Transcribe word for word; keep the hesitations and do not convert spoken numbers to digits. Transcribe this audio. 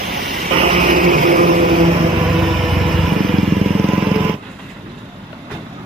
(no speech)